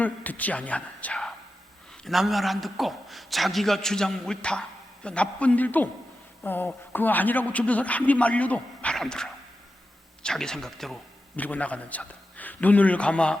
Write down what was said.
듣지 아니하는 자. 남의 말 안 듣고 자기가 주장 옳다. 나쁜 일도 그거 아니라고 주변에서 아무리 말려도 말 안 들어. 자기 생각대로 밀고 나가는 자들. 눈을 감아.